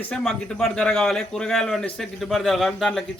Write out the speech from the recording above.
మాకు గిట్టుబాటు ధర కావాలి, కూరగాయలు పండిస్తే గిట్టుబాటు ధర కావాలి. దాంట్లోకి.